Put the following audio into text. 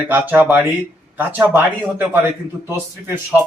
কাঁচা বাড়ি হতে পারে, কিন্তু তশরিফের সব।